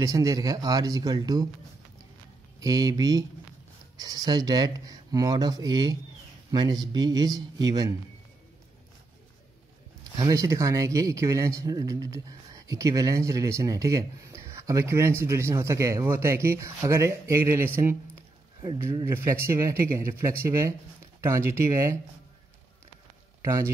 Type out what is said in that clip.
Relation दे रखा है R is equal to a b such that mod of a minus b is even। हमें इसे दिखाना है कि इक्विवेलेंस रिलेशन है, ठीक है। अब इक्विवेलेंस रिलेशन होता क्या है, वो होता है कि अगर एक रिलेशन रिफ्लेक्सिव है, ठीक है, रिफ्लेक्सिव है, ट्रांजिटिव है,